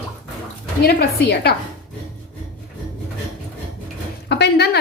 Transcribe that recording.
ഇങ്ങനെ പ്രസ് ചെയ്യാം കേട്ടോ. അപ്പൊ എന്താ?